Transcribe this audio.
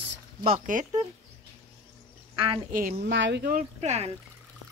Bucket and a marigold plant.